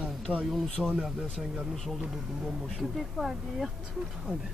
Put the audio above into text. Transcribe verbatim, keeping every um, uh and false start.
Ta yolun sağı nerede? Sen geldin solda durdun, bomboş yol. Köpek var diye yattım. Hadi.